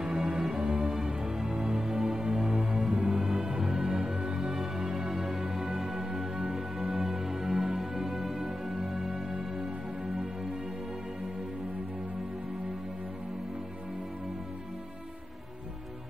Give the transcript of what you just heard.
(no speech)